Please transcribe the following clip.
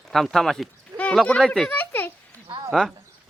थांब थांब आशिक, तुला कुठं जायचंय? हा.